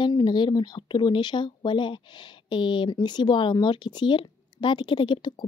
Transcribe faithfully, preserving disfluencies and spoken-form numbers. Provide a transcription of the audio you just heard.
من غير ما نحط له نشا ولا آه نسيبه على النار كتير. بعد كده جبت.